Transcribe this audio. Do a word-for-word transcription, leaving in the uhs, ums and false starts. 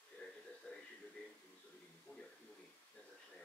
Rečete starejšim ljudem, ki niso bili nikoli aktivni, ne začnejo.